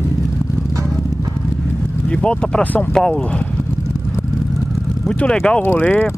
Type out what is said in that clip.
De volta para São Paulo. Muito legal o rolê.